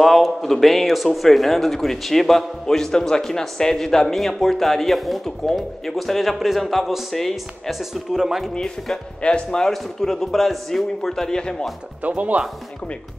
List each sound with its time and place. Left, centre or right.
0.0 s speech: centre
7.9 s speech: centre
8.5 s speech: centre
9.7 s speech: centre
12.0 s speech: right